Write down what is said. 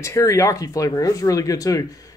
Teriyaki flavor. It was really good too.